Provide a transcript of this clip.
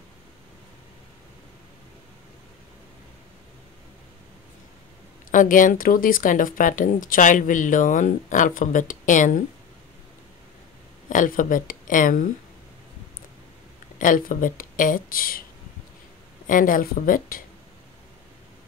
Again, through this kind of pattern, the child will learn alphabet N, alphabet M, alphabet H and alphabet.